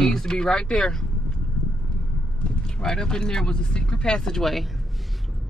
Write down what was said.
It used to be right there. Right up in there was a secret passageway.